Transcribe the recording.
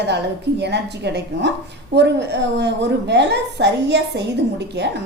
அளவுக்கு எனர்ஜி கிடைக்கும். ஒரு வேலை சரியாக செய்து முடிக்க.